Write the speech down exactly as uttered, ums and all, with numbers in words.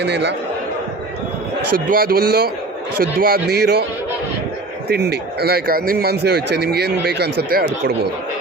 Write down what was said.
ಏನಿಲ್ಲ. ಶುದ್ಧವಾದ ಹುಲ್ಲು, ಶುದ್ಧವಾದ ನೀರು, ತಿಂಡಿ, ಲೈಕ್ ನಿಮ್ಮ ಮನಸ್ಸು ಇಚ್ಛೆ, ನಿಮ್ಗೆ ಏನು ಬೇಕು ಅನ್ಸುತ್ತೆ ಅದು ಕೊಡ್ಬೋದು.